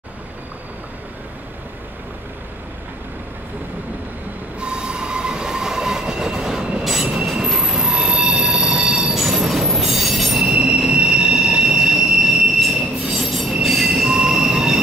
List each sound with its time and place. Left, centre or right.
4.6 s train: right; by 10.4 s centre
10.4 s train wheels squealing: centre
13.6 s train: centre
14.0 s train: centre